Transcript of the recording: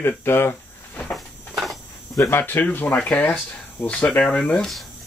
That my tubes, when I cast, will sit down in this.